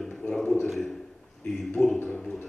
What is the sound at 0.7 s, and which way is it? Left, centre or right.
A man's voice, centre.